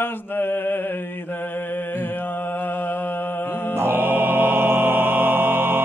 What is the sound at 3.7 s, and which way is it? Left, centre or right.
Music, right.